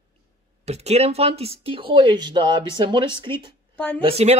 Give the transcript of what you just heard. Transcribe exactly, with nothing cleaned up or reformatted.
Pred katerim fanti ti hojiš, da bi se moraš skriti? Da Pa ne. si imela.